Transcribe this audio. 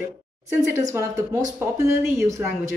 Since it is one of the most popularly used languages.